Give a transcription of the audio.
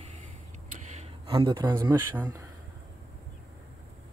On the transmission.